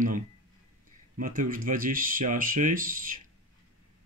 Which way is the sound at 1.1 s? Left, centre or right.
Right.